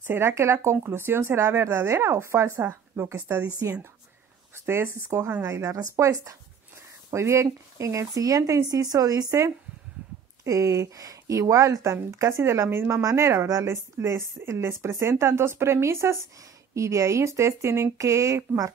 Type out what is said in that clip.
¿Será que la conclusión será verdadera o falsa lo que está diciendo? Ustedes escojan ahí la respuesta. Muy bien, en el siguiente inciso dice, igual, casi de la misma manera, ¿verdad? Les presentan dos premisas y de ahí ustedes tienen que marcar.